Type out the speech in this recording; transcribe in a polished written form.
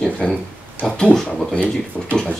Ta tusza, bo to nie dzik, tylko tusza.